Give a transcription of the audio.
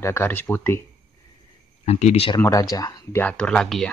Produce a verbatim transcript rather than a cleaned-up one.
Ada garis putih. Nanti di share mode aja, diatur lagi ya.